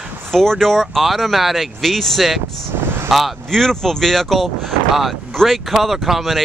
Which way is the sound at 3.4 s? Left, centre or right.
Centre.